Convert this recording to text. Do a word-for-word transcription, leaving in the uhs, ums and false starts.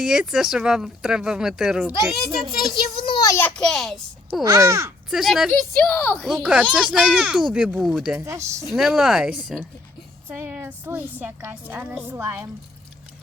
Здається, що вам треба мити руки. Здається, це гівно якесь. Ой, це ж на Лука, це ж на Ютубі буде. Це ж Не лайся. Це слизь якась, а не слайм.